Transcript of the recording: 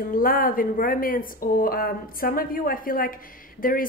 In love, in romance, or some of you, I feel like there is